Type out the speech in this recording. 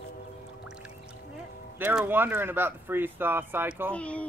They were wondering about the freeze-thaw cycle.